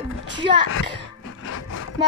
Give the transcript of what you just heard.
Jack.